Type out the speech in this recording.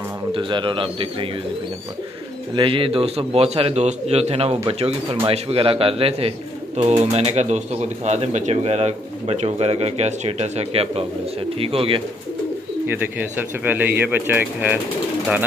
मोहम्मद उज़ैर और आप देख रहे हैं यूज़ी पिजन पर। ले जी दोस्तों, बहुत सारे दोस्त जो थे ना वो बच्चों की फरमाइश वगैरह कर रहे थे, तो मैंने कहा दोस्तों को दिखा दें बच्चों वगैरह का क्या स्टेटस है, क्या प्रोग्रेस है। ठीक हो गया। ये देखिए, सबसे पहले ये बच्चा एक है, दाना।